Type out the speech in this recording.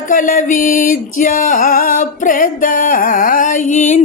సకల విద్యా ప్రదాయిని.